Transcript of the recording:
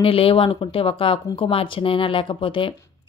లేవు అనుకుంటే ఒక కుంకుమార్చనైనా లేకపోతే